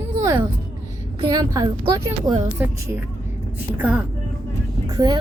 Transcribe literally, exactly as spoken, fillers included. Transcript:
거예요. 그냥 바로 꺼진 거여서 지, 지가 그래.